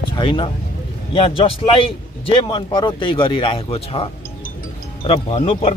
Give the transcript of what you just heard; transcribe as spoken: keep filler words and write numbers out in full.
छैन। यहाँ जसलाई जे मन पर्यो त्यही गरिरहेको छ र भन्नुपर्दा।